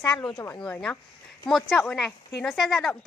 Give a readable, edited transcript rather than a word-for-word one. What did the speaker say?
Sát luôn cho mọi người nhá. Một chậu này thì nó sẽ dao động.